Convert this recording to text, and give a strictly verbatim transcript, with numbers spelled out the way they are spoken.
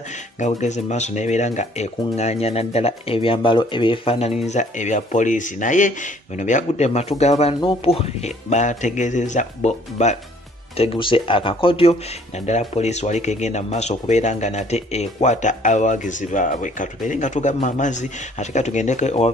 Nga bwegeze mu maaso nebeera nga ekuŋŋaanya naddala ebyambalo ebyefaananiriza ebya poliisi, naye bino byagudde mu matu g'aba N U P, bategeezezza bo bateguse akakodyo naddala poliisi wali kegenda mu maaso okubeera nga nate ekwata abawagizi baabwe. Katubeere nga tugamba amazzi, ate katugendeko.